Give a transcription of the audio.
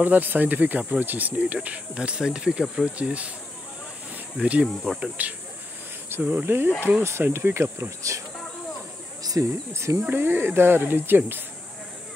For that, scientific approach is needed. That scientific approach is very important. So only through scientific approach. See, simply the religions.